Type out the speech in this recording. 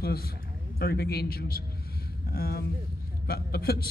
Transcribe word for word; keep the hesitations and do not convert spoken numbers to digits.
With very big engines. Um, but the pits.